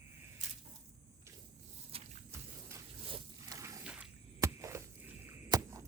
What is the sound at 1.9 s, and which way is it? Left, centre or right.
Vehicle, right.